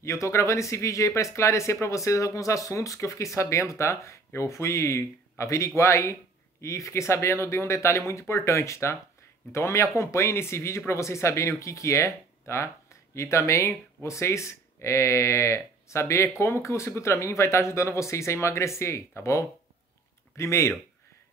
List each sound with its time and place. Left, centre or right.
0.0 s speech: left